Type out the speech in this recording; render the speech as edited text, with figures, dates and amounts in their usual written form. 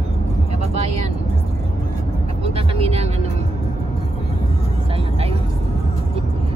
Kababayan, papunta kami ng ano, saan nga tayo?